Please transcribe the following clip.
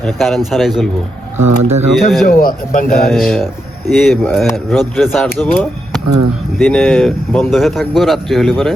Current ছাড়াই চলবো। হ্যাঁ, দেখাও। كيف جو بنغلاديش؟ রোদ্রে চার্জ হবো, দিনে বন্ধ হয়ে থাকবো, রাত্রি হলে পরে।